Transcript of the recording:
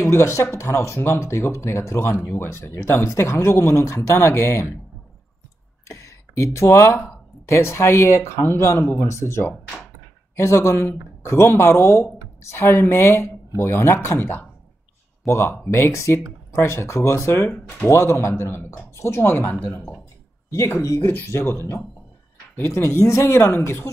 우리가 시작부터 안 하고 중간부터 이것부터 내가 들어가는 이유가 있어요. 일단 이때 강조구문은 간단하게 it와 that 사이에 강조하는 부분을 쓰죠. 해석은 그건 바로 삶의 뭐 연약함이다. 뭐가? makes it precious. 그것을 뭐 하도록 만드는 겁니까? 소중하게 만드는 거. 이게 이 글의 주제거든요. 여기 때문에 인생이라는 게 소중.